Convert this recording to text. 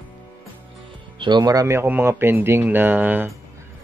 So marami akong mga pending na.